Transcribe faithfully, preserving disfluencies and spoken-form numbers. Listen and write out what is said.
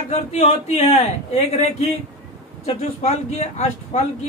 आकृति होती है? एक रेखी, चतुष्फलकी, अष्टफलकी।